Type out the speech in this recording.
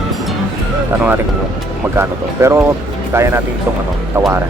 Tanong natin kung magkano to. Pero kaya natin itong tawaran.